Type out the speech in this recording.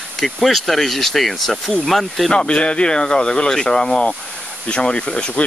Che questa resistenza fu mantenuta. No, bisogna dire una cosa, quello che stavamo, diciamo, su cui